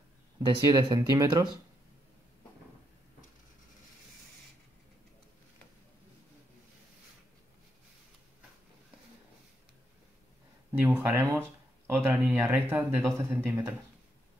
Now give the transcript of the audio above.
De 7 centímetros. Dibujaremos otra línea recta de 12 centímetros.